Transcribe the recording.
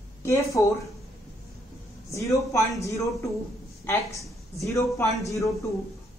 K4 0.02 x 0.02.